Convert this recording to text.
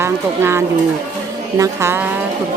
างตกงานอยู่ นะคะคุณ